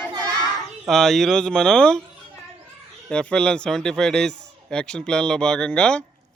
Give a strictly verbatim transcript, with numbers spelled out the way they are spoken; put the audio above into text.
ఆ, ఈరోజు మనం F L N seventy five days action ప్లాన్లో భాగంగా.